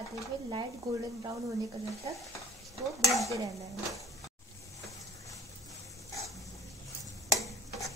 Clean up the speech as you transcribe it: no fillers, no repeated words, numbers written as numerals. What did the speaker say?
हुए light golden brown होने colour तक इसको भूनते रहना है।